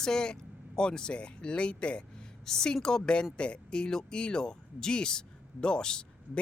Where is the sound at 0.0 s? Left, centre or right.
Centre.